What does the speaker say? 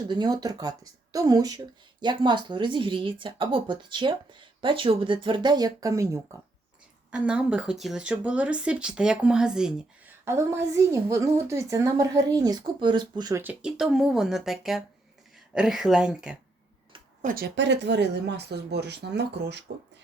До нього торкатись, тому що як масло розігріється або потече, печиво буде тверде, як каменюка. А нам би хотілося, щоб було розсипчате, як у магазині. Але в магазині воно готується на маргарині з купою розпушувача, і тому воно таке рихленьке. Отже, перетворили масло з борошном на крошку.